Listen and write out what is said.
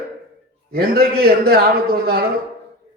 என்றைக்கு எந்த ஆபத்து வந்தாலும்.